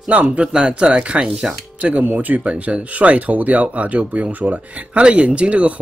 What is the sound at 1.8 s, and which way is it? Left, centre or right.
Speech, right.